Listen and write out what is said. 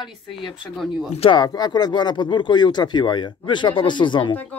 Lisy i je przegoniła. Tak, akurat była na podwórku i utrapiła je. Wyszła po prostu z domu.